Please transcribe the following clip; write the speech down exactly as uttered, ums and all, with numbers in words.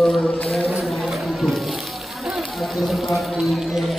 Four ninety-two. At sa.